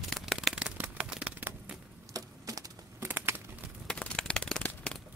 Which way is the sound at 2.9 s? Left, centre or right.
Right.